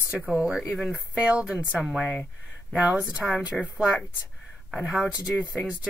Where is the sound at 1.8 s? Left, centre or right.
Centre.